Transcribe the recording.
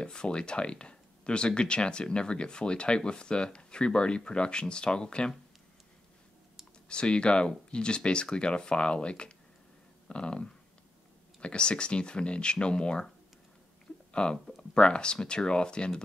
Get fully tight. There's a good chance it would never get fully tight with the 3xD Productions toggle cam. So you just basically got to file like a 16th of an inch, no more, brass material off the end of